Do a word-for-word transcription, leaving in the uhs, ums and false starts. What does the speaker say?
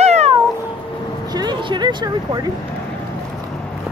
Should I, should I start recording?